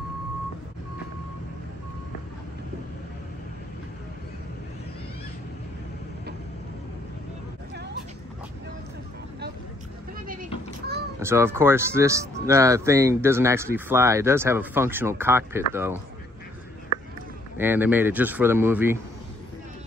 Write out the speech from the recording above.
And so, of course, this thing doesn't actually fly. It does have a functional cockpit, though. And they made it just for the movie.